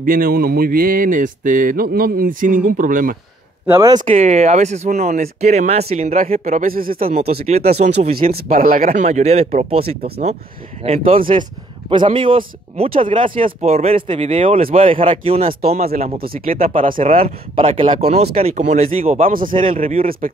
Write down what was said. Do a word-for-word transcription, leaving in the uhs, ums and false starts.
Viene uno muy bien, este, no, no, sin ningún problema. La verdad es que a veces uno quiere más cilindraje, pero a veces estas motocicletas son suficientes para la gran mayoría de propósitos, ¿no? Entonces, pues amigos, muchas gracias por ver este video. Les voy a dejar aquí unas tomas de la motocicleta para cerrar, para que la conozcan. Y como les digo, vamos a hacer el review respectivo.